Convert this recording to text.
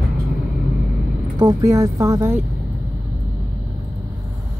43058.